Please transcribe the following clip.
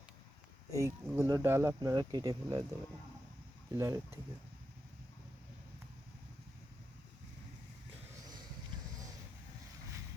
এইগুলো ডাল আপনারা কেটে ফেলে দেবেন পিলারের থেকে।